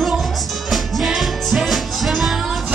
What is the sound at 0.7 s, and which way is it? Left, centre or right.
Music, centre.